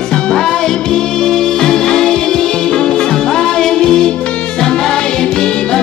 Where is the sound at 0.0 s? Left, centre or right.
Left.